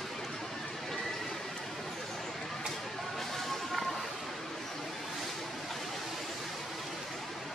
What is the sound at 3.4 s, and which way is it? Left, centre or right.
Music, centre.